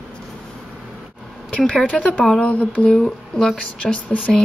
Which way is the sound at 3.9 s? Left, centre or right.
Left.